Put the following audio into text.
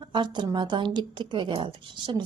Arttırmadan gittik ve geldik. Şimdi